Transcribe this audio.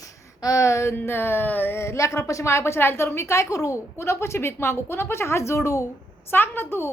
लेकरापाशी मायापाशी राहील तर मी काय करू? कुणापाशी भीक मागू? कुणापाशी हात जोडू? सांग ना तू.